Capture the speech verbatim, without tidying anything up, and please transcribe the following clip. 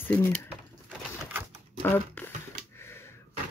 C'est mieux. Hop.